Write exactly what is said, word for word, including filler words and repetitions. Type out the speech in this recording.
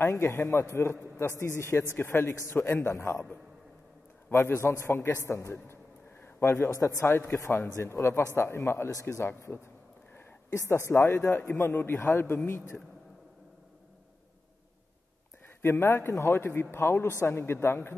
Eingehämmert wird, dass die sich jetzt gefälligst zu ändern habe, weil wir sonst von gestern sind, weil wir aus der Zeit gefallen sind oder was da immer alles gesagt wird, ist das leider immer nur die halbe Miete. Wir merken heute, wie Paulus seinen Gedanken